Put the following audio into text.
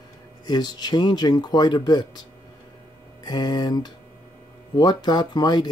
is changing quite a bit. And what that might